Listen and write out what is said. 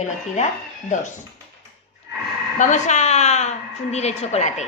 Velocidad 2. Vamos a fundir el chocolate.